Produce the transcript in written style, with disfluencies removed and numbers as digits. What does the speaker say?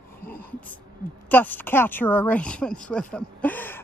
dust catcher arrangements with them.